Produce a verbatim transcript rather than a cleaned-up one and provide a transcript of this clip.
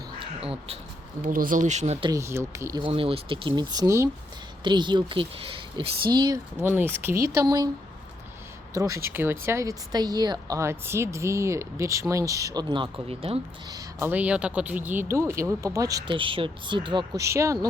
От, було залишено три гілки, і вони ось такі міцні, три гілки. Всі вони з квітами. Трошечки оця відстає, а ці дві більш-менш однакові. Да? Але я отак от відійду, і ви побачите, що ці два куща, ну,